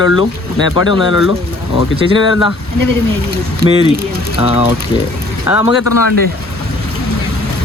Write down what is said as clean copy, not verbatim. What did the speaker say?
ഉള്ളൂ, മേപ്പാടി ഒന്നേ ഉള്ളൂ. ഓക്കെ, ചേച്ചിന്റെ പേരെന്താ? എന്റെ പേര് മേരി. മേരി. ആ, ഓക്കെ. അത് നമുക്ക് എത്ര വേണ്ടേ?